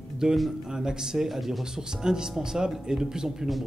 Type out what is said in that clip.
Donne un accès à des ressources indispensables et de plus en plus nombreuses.